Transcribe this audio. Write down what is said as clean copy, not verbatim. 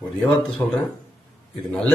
ஒரே வார்த்தை சொல்கிறேன், இது நல்ல.